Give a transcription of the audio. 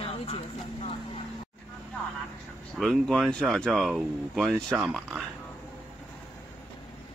文官下轿，武官下马。